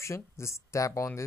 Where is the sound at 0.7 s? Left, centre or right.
Left.